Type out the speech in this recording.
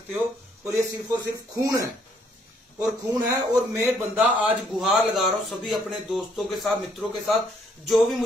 सकते हो। और ये सिर्फ और सिर्फ खून है और खून है। और मैं बंदा आज गुहार लगा रहा हूं सभी अपने दोस्तों के साथ, मित्रों के साथ, जो भी।